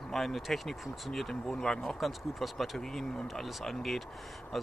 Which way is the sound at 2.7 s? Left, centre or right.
Centre.